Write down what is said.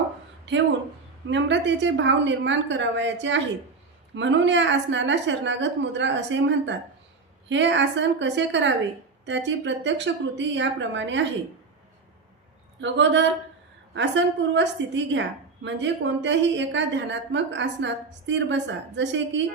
ठेवून नम्रतेचे भाव निर्माण करावयाचे आहेत. म्हणून या आसनाला शरणागत मुद्रा असे म्हणतात. हे आसन कसे करावे त्याची प्रत्यक्ष कृती याप्रमाणे आहे. अगोदर आसनपूर्व स्थिती घ्या, म्हणजे कोणत्याही एका ध्यानात्मक आसनात स्थिर बसा, जसे की.